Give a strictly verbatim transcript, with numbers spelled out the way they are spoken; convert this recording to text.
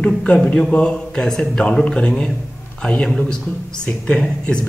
YouTube का video को कैसे डाउनलोड करेंगे, आइए हम लोग इसको सीखते हैं इस।